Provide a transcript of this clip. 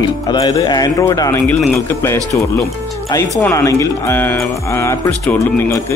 അതായത് ആൻഡ്രോയിഡ് ആണെങ്കിൽ നിങ്ങൾക്ക് പ്ലേ സ്റ്റോറിലും ഐഫോൺ ആണെങ്കിൽ ആപ്പിൾ സ്റ്റോറിലും നിങ്ങൾക്ക്.